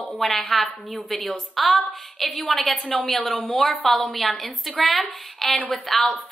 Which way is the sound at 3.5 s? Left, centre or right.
Centre.